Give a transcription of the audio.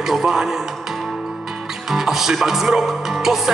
A w szybach zmrok.